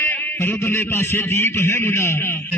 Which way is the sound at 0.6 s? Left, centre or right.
Left.